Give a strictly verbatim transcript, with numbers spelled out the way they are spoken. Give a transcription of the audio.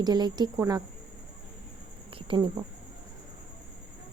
মিডলে একটি কোনা কেটে নিব।